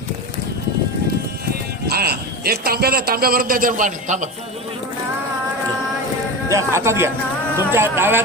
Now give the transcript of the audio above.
हा, एक तांब्या द्या, तांब्या भरून द्या त्यांना पाणी. थांबा, द्या, हातात घ्या तुमच्या डाव्या.